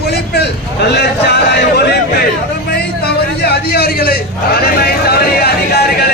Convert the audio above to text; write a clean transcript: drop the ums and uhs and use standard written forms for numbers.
ஒழிப்பில், கள்ளச்சாராய ஒழிப்பில் கடமை தவறிய அதிகாரிகளை, கடமை தவறிய அதிகாரிகளை.